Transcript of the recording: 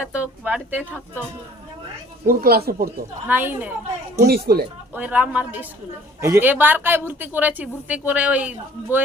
তো বাড়িতে থাকতো। কোন ক্লাসে পড়তো? নাইনে। কোন স্কুলে? ওই রামমার্গ স্কুলে। এবার কাই ভর্তি করেছি, ভর্তি করে ওই বই।